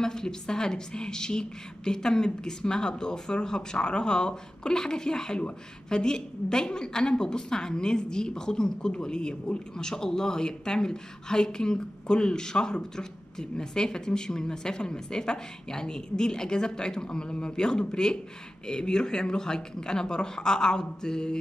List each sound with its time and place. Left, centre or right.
0.0 s speech: left